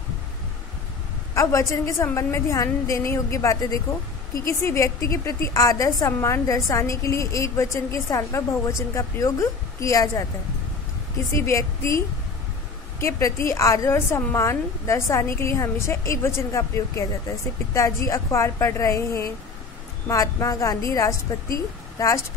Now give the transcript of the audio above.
अब वचन के संबंध में ध्यान देने योग्य बातें देखो कि किसी व्यक्ति के प्रति आदर सम्मान दर्शाने के लिए एक वचन के स्थान पर बहुवचन का प्रयोग किया जाता है। किसी व्यक्ति के प्रति आदर और सम्मान दर्शाने के लिए हमेशा एक वचन का प्रयोग किया जाता है। जैसे पिताजी अखबार पढ़ रहे हैं, महात्मा गांधी राष्ट्रपति।